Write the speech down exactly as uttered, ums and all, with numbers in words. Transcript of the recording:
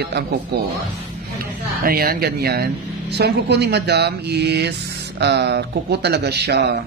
Ang kuko. Ayan, ganyan. So, ang kuko ni Madam is, uh, kuko talaga siya.